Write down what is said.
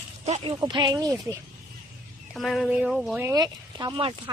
และอยู่กำแพงนี่สิ ทำไมมันมีรูโหว่อย่างนี้สามารถผ่าน